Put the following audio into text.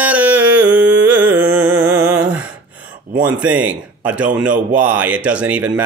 One thing, I don't know why, it doesn't even matter.